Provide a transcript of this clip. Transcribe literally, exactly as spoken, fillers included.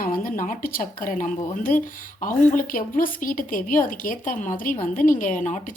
நான் வந்து நாட்டு சர்க்கரை நம்ம வந்து அவங்களுக்கு எவ்வளோ ஸ்வீட்டு தேவையோ அதுக்கேற்ற மாதிரி வந்து நீங்கள் நாட்டு.